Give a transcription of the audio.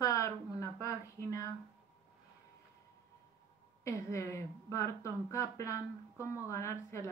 Una página. Es de Barton Kaplan, Cómo ganarse a la